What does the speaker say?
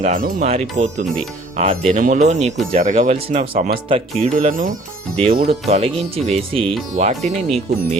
మారిపోతుంది. ఆ దినములో నీకు జరగవలసిన సమస్త కీడులను దేవుడు తొలగించి వేసి వాటిని నీకు.